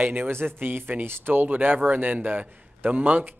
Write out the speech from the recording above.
And it was a thief, and he stole whatever, and then the monk